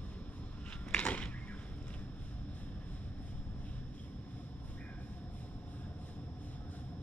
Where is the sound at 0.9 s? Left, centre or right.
Left.